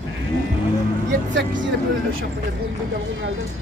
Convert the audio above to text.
7-8 yil böyle shopga.